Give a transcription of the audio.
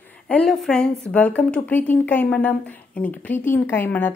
Hello friends, welcome to பிரீத்தியின் கைமணம். இன்றைக்கி பிரீத்தியின் கைமணம்.